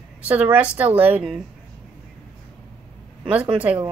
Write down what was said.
So the rest still loading. That's gonna take a long.